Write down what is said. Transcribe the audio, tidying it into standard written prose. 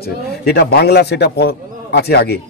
যেটা বাংলা সেটা আছে আগে।